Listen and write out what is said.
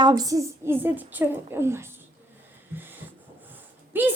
Abi siz izledikçe gönder. Bir